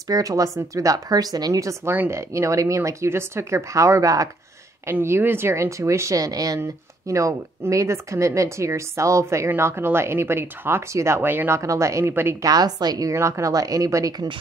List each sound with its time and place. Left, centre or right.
0.1 s a woman's voice: right
1.9 s speech: right
5.0 s speech: right
6.6 s speech: right
9.6 s speech: right
11.1 s speech: right
11.5 s speech: right
12.1 s speech: right
12.4 s a woman's voice: right
13.1 s speech: right
13.5 s a woman's voice: right